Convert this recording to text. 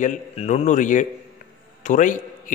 நுண்ணுயிரியல் துறை.